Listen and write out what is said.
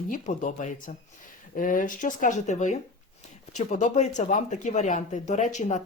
Мені подобається. Що скажете ви? Чи подобаються вам такі варіанти? До речі, на